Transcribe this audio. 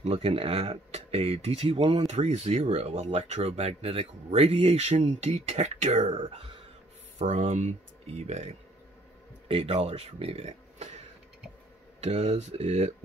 Looking at a DT1130 electromagnetic radiation detector from eBay. $8 from eBay. Does it